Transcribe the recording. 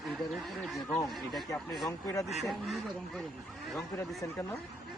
এটার উপরে যে রং, এটা কি আপনি রং কইরা দিছেন? নিজে রং করে দিচ্ছি। রং কইরা দিছেন কেন?